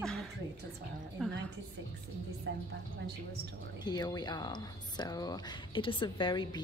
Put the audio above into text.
Madrid as well in 96 in December when she was touring. Here we are. So it is a very